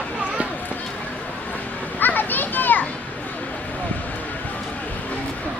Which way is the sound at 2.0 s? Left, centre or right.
Left.